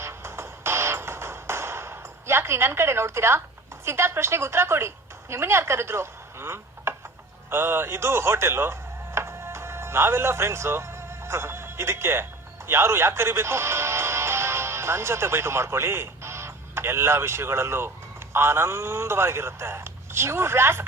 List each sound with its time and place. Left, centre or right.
0.0 s music: right
3.8 s a man's voice: right